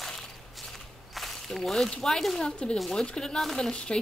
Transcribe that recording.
The woods. Why does it have to be the woods? Could it not have been a street?